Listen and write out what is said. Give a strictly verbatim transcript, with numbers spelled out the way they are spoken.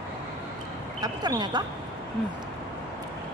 Tapi ternyata hmm,